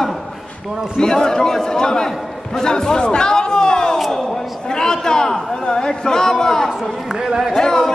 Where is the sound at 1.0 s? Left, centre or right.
Centre.